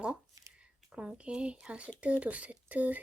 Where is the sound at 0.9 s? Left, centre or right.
Centre.